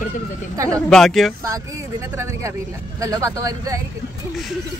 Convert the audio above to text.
കണ്ടോ? ബാക്കിയോ? ബാക്കി ഇതിനെത്ര എനിക്ക് അറിയില്ല, വല്ലോ 10-15 ആയിരിക്കും.